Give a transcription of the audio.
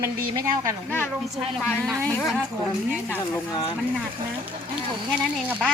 มันดีไม่เท่ากันหรอกพี่ ไม่ใช่หรอกมันหนักมันขนไงหนัก นั่นโรงงาน มันหนักนะนั่นขนแค่นั้นเองอะบ้า